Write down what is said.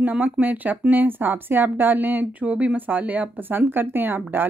नमक मिर्च अपने हिसाब से आप डालें, जो भी मसाले आप पसंद करते हैं आप डालें।